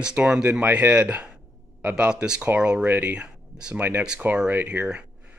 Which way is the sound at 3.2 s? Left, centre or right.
Centre.